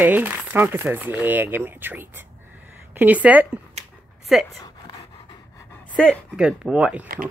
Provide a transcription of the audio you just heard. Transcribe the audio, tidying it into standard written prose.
Tonka says, yeah, give me a treat. Can you sit? Sit. Sit. Good boy.